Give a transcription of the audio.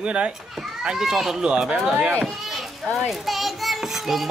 Nguyên đấy. Anh cứ cho thật lửa bé lửa cho em. Ơi. Đừng.